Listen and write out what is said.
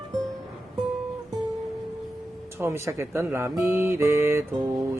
처음 시작했던 라, 미, 레, 도,